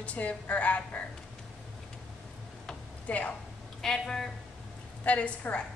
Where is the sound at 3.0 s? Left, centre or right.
Centre.